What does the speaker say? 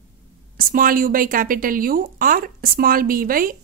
Small u by capital U or small b by